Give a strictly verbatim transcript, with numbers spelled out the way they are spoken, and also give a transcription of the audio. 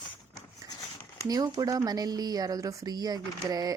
ನೀವು ಕೂಡ ಮನೆಯಲ್ಲಿ ಯಾರಾದರೂ ಫ್ರೀ ಆಗಿದ್ದರೆ.